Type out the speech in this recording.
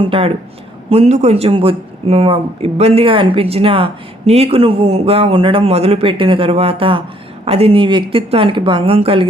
ఉంటాడు. ముందు కొంచెం ఇబ్బందిగా అనిపించినా నీకు నువ్వుగా ఉండడం మొదలుపెట్టిన తరువాత అది నీ వ్యక్తిత్వానికి భంగం కలిగి.